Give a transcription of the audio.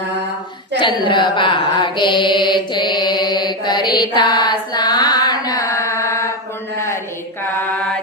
चंद्रभागेचे करिता स्नान पुंडलिका.